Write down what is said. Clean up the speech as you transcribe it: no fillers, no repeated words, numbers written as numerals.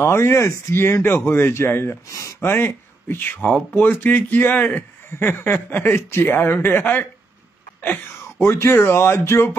আমি না সিএমটা হতে চাই না, মানে সব পোস্টে কি আর চেয়ার ফেয়ার হচ্ছে রাজ্য।